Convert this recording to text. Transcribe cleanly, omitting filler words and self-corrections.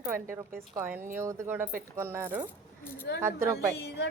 20 rupees coin న్యూది కూడా పెట్టుకున్నారు. 10 రూపాయి.